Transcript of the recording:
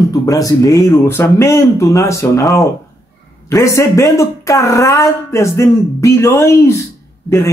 Brasileiro, orçamento nacional, recebendo carradas de bilhões de